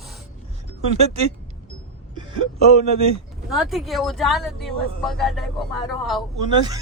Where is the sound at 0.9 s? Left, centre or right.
Centre.